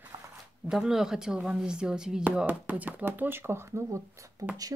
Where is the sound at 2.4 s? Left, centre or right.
Right.